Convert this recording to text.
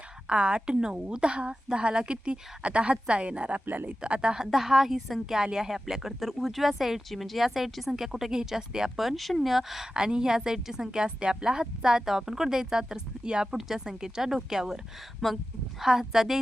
8, 9, 10. 10ला किती? आता हातचा येणार आपल्याला इथं. आता 10 ही संख्या आली आहे आपल्याकडे, तर उजव्या साईडची म्हणजे या साईडची संख्या कुठे घ्यायची असते आपण? 0. आणि ह्या साईडची संख्या असते आपला हातचा, तर आपण कुठे द्यायचा? तर या पुढच्या संख्येच्या डोक्यावर. मग हा हातचा.